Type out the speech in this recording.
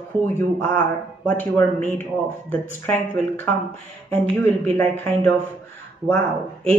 who you are, what you are made of. That strength will come and you will be like kind of, wow.